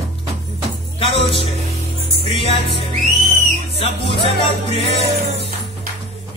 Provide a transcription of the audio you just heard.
Короче, приятель, забудь этот бред.